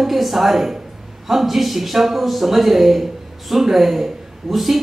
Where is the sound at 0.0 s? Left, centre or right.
Centre.